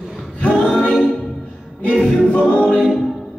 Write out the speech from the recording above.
Honey, if you want it.